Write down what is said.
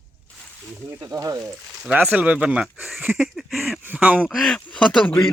রাসেল ব্যাপার না মামু প্রথম।